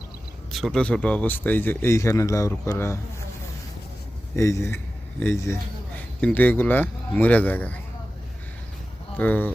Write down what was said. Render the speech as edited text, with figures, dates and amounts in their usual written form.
ছোট ছোট অবস্থা, এই যে এইখানে লাউর করা, এই যে, কিন্তু এগুলা মরা জায়গা। তো।